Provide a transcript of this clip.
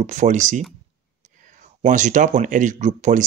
Policy. Once you tap on edit group policy,